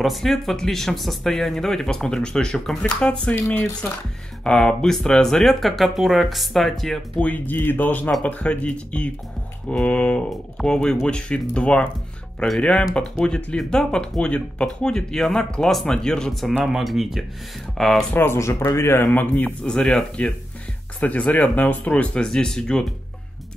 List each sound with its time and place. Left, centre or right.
0.0 s speech: centre
2.8 s speech: centre
4.5 s speech: centre
7.2 s speech: left
16.6 s speech: centre
18.1 s speech: left
19.1 s speech: left
19.6 s speech: centre
21.0 s speech: left